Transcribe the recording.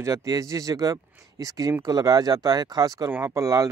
जाती है। जिस जगह इस क्रीम को लगाया जाता है खासकर वहाँ पर लाल।